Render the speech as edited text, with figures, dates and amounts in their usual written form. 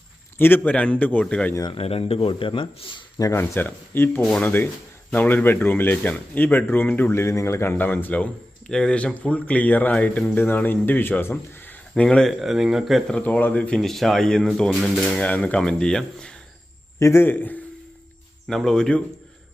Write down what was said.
ഇതിപ്പോൾ രണ്ട് കോട്ട് കഴിഞ്ഞതാണ്. രണ്ട് കോട്ട് പറഞ്ഞാൽ ഞാൻ കാണിച്ചു തരാം. ഈ പോണത് നമ്മളൊരു ബെഡ്റൂമിലേക്കാണ്. ഈ ബെഡ്റൂമിന്റെ ഉള്ളിൽ നിങ്ങൾ കണ്ടാൽ മനസ്സിലാവും, ഏകദേശം ഫുൾ ക്ലിയർ ആയിട്ടുണ്ട് എന്നാണ് എന്റെ വിശ്വാസം. നിങ്ങൾക്ക് എത്രത്തോളം അത് ഫിനിഷായി എന്ന് തോന്നുന്നുണ്ട് എന്ന് കമൻറ്റ് ചെയ്യാം. ഇത് നമ്മളൊരു